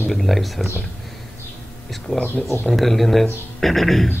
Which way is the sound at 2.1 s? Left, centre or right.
Left.